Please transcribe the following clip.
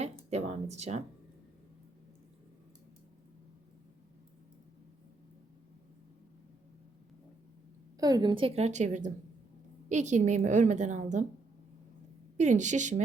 Devam edeceğim. Örgümü tekrar çevirdim. İlk ilmeğimi örmeden aldım. Birinci şişime.